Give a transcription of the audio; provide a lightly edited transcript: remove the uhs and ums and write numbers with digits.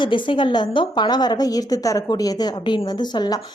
திசைகள்ல இருந்தும் பண வரவை ஈர்த்து தரக்கூடியது அப்படின்னு வந்து சொல்லலாம்.